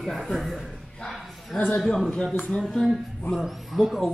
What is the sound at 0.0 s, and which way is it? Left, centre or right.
Speech, centre.